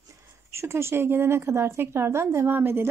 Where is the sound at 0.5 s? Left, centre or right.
Right.